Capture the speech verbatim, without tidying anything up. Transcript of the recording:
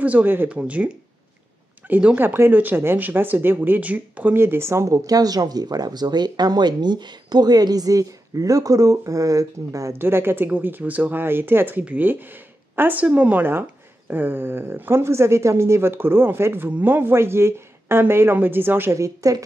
Vous aurez répondu. Et donc après, le challenge va se dérouler du premier décembre au quinze janvier. Voilà, vous aurez un mois et demi pour réaliser le colo euh, bah, de la catégorie qui vous aura été attribuée. À ce moment-là, euh, quand vous avez terminé votre colo, en fait, vous m'envoyez un mail en me disant j'avais telle